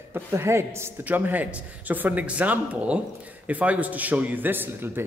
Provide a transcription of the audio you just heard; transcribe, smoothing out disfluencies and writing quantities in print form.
But the heads, the drum heads. So for an example, if I was to show you this little bit.